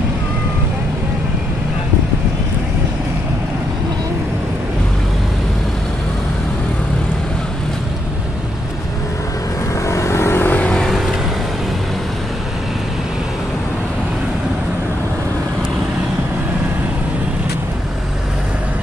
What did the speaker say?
(no speech)